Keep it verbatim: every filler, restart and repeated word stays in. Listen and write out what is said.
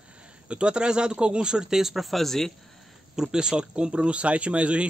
Eu tô atrasado com alguns sorteios para fazer pro pessoal que comprou no site, mas hoje a gente